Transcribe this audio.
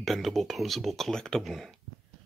Bendable, posable, collectible.